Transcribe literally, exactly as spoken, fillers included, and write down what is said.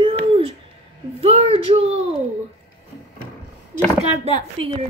Use Virgil. Just got that figure.